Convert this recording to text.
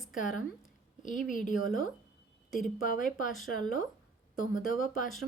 నమస్కారం. ఈ వీడియోలో తిరుప్పావై పాశురాల్లో 9వ పాశురం.